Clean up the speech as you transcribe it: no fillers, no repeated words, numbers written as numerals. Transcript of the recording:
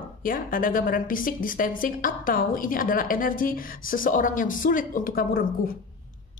Ya, ada gambaran fisik distancing atau ini adalah energi seseorang yang sulit untuk kamu rengkuh.